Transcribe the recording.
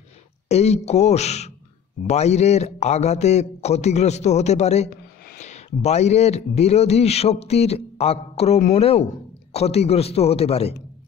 এই কোষ বাইরের আঘাতে ক্ষতিগ্রস্ত হতে পারে, বাইরের বিরোধী শক্তির আক্রমণেও ক্ষতিগ্রস্ত হতে পারে।